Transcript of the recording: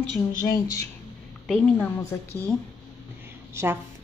Prontinho, gente, terminamos aqui. Já.